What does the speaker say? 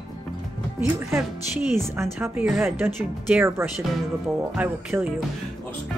You have cheese on top of your head. Don't you dare brush it into the bowl. I will kill you.